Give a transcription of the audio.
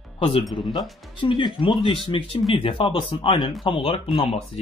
Hazır durumda. Şimdi diyor ki modu değiştirmek için bir defa basın. Aynen tam olarak bundan bahsedeceğim.